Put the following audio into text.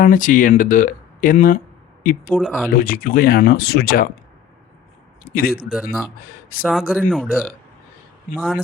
ചെയ്യേണ്ടത് എന്ന് ഇപ്പോൾ ആലോചിക്കുകയാണ് സുജ. ഇതേ തുടർന്ന് സാഗറിനോട്.